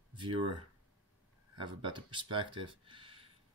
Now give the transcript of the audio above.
Viewer have a better perspective.